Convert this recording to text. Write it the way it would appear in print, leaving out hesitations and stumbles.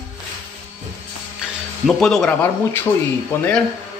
No puedo grabar mucho y poner.